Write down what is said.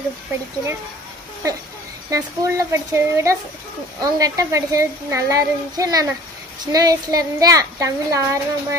படிக்கிறேன். நான் ஸ்கூலில் படித்ததை விட உங்ககிட்ட படித்தது நல்லா இருந்துச்சு. நான் சின்ன வயசுலேருந்தே தமிழ் ஆர்வமாக.